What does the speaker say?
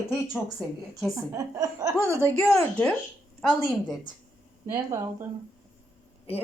Eteği çok seviyor kesin. Bunu da gördüm, alayım dedim. Nerede aldın?